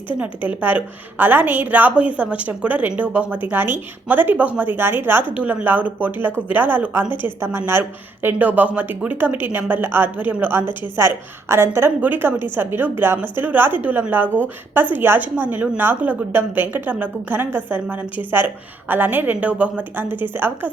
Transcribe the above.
ఇస్తున్నట్టు తెలిపారు. అలానే రాబోయే సంవత్సరం కూడా రెండవ బహుమతి గాని మొదటి బహుమతి గాని రాతి దూలం లాగుడు పోటీలకు విరాళాలు అందజేస్తామన్నారు. రెండో బహుమతి గుడి కమిటీ నెంబర్ల ఆధ్వర్యంలో అందజేశారు. అనంతరం గుడి కమిటీ సభ్యులు, గ్రామస్తులు రాతి దూలం లాగు పశు యాజమాన్యులు నాగులగుడ్డం వెంకటరమణకు ఘనంగా సన్మానం చేశారు. అలానే రెండవ బహుమతి అందజేసే అవకాశం.